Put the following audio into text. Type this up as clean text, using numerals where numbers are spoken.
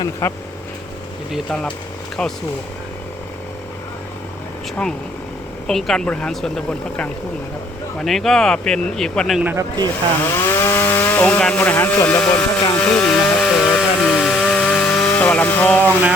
ท่านครับ ยินดีต้อนรับเข้าสู่ ช่อง องค์การบริหารส่วนตำบลพระกลางทุ่งนะครับ วันนี้ก็เป็นอีกวันหนึ่งนะครับที่ทาง องค์การบริหารส่วนตำบลพระกลางทุ่งนะครับโดยท่าน สวัสดิ์ลำทองนะ